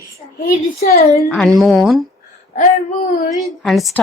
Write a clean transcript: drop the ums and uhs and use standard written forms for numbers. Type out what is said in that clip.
The sun and moon and moon and.